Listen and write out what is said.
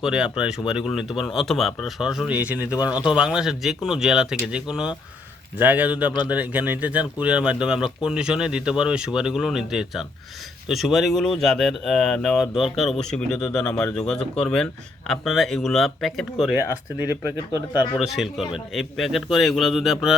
করে আপনারা এই সুপারিগুলো নিতে পারেন, অথবা আপনারা সরাসরি এসে নিতে পারেন, অথবা বাংলাদেশের যে কোনো জেলা থেকে যে কোনো জায়গায় যদি আপনাদের এখানে নিতে চান, কুরিয়ার মাধ্যমে আমরা কন্ডিশনে দিতে পারবো এই সুপারিগুলো নিতে চান। তো সুপারিগুলো যাদের নেওয়ার দরকার অবশ্যই ভিডিওতে দেওয়া নাম্বারে যোগাযোগ করবেন। আপনারা এগুলা প্যাকেট করে আস্তে ধীরে প্যাকেট করে তারপরে সেল করবেন। এই প্যাকেট করে এগুলো যদি আপনারা